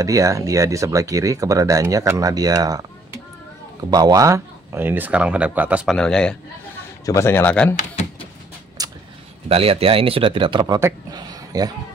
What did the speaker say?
Dia di sebelah kiri keberadaannya karena dia ke bawah. Nah, ini sekarang hadap ke atas panelnya ya. Coba saya nyalakan. Kita lihat ya, ini sudah tidak terprotek ya.